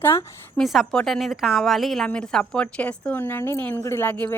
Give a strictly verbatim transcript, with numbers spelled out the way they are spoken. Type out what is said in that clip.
ఇంకా మీ సపోర్ట్ అనేది కావాలి. ఇలా మీరు సపోర్ట్ చేస్తూ ఉండండి. నేను కూడా ఇలా గివ్.